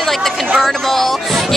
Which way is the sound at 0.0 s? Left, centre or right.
Centre.